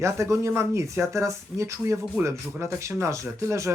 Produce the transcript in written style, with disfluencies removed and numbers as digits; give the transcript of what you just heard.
Ja tego nie mam nic, ja teraz nie czuję w ogóle brzucha, no tak się nażrę. Tyle, że